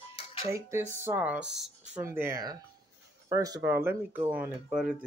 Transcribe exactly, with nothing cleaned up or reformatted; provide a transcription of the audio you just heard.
Take this sauce from there. First of all, let me go on and butter this.